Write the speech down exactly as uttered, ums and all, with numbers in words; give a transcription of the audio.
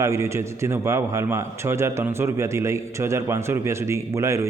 આવી રહ્યો છે. તેનો ભાવ હાલમાં છ હજાર ત્રણસો રૂપિયાથી લઈ છ હજાર પાંચસો રૂપિયા સુધી બોલાઈ રહ્યો.